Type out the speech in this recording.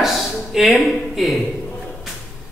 M A.